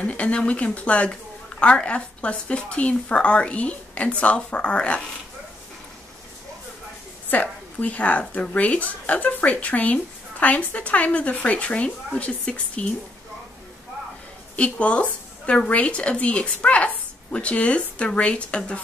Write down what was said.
And then we can plug RF plus 15 for RE and solve for RF. So we have the rate of the freight train times the time of the freight train, which is 16, equals the rate of the express, which is the rate of the